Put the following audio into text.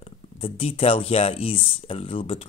The detail here is a little bit